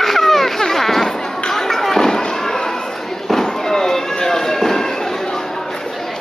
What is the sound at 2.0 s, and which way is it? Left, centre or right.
Fireworks, centre.